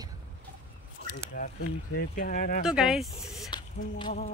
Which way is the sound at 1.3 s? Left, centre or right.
Left.